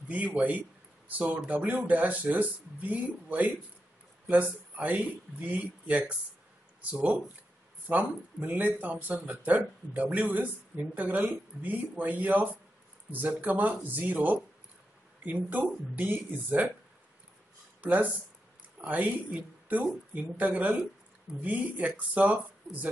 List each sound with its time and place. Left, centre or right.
0.1 s a man's voice: right
17.8 s speech: right